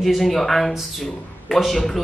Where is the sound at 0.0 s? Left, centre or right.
Centre.